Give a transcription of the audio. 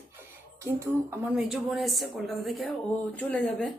কিন্তু আমার মেজো বোন এসছে কলকাতা থেকে, ও চলে যাবে।